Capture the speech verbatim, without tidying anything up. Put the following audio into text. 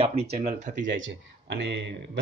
આપણી ચેનલ થતી જાય છે અને.